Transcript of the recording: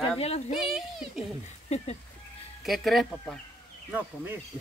¿Qué crees, papá? No comiste.